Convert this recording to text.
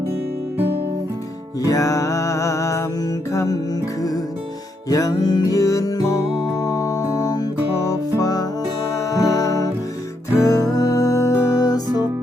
ยามค่ำคืน ยังยืนมองขอบฟ้า เธอสบ